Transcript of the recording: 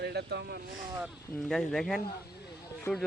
Guys দেখেন সূর্য।